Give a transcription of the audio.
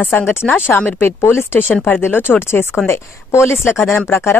సంఘటన Shamirpet police station పరిధిలో చోటు చేసుకుంది. పోలీసుల కథనం ప్రకారం.